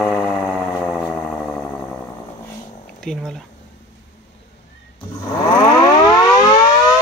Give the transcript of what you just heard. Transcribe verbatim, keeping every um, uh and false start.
तीन वाला।